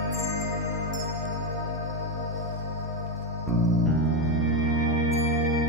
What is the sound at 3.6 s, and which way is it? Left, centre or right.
Music, centre.